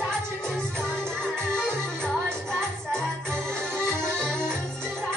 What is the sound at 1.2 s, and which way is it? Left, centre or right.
Music, centre.